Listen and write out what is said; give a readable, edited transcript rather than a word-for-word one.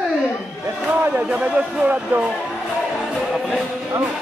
Bertrand, il n'y a jamais de slow là-dedans. Après.